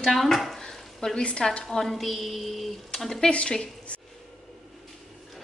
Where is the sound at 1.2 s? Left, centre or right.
Left.